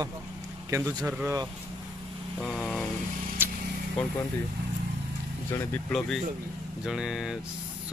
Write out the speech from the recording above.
କେନ୍ଦୁଝରର କ'ଣ କୁହନ୍ତି, ଜଣେ ବିପ୍ଳବୀ, ଜଣେ।